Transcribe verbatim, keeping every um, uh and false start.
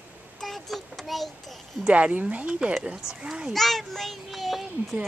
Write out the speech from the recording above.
Daddy made it. Daddy made it. That's right. Daddy made it.